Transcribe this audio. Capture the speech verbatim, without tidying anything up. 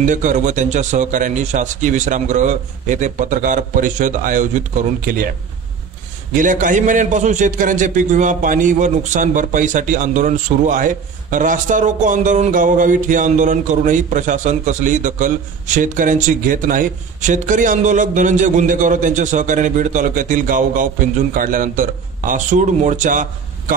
गुंदेकर व त्यांच्या सहकाऱ्यांनी शासकीय विश्रामगृह येथे पत्रकार परिषद आयोजित करून केली आहे. गेल्या काही महिन्यांपासून शेतकऱ्यांचे पीक विमा, पाणी व नुकसान भरपाईसाठी आंदोलन सुरू आहे. रास्ता रोको आंदोलन, गावोगावी ठिय्या आंदोलन करूनही प्रशासन कसलीही दखल शेतकऱ्यांची घेत नाही. शेतकरी आंदोलक धनंजय गुंदेकर व त्यांच्या सहकार्याने बीड तालुक्यातील गावोगाव पिंजून काढल्यानंतर आसूड मोर्चा.